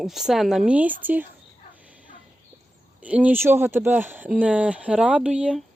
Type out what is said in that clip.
Все на місці, нічого тебе не радує.